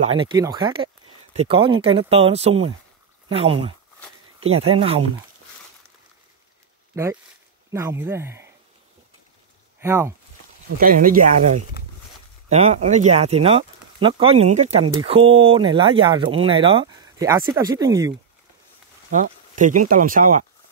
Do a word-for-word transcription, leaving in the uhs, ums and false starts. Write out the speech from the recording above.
Lại này kia nọ khác ấy, thì có những cây nó tơ nó sung này, nó hồng này, cái nhà thấy nó hồng này. Đấy, nó hồng như thế này, thấy không? Cây này nó già rồi đó, nó già thì nó nó có những cái cành bị khô này, lá già rụng này đó, thì axit axit nó nhiều đó. Thì chúng ta làm sao ạ? À?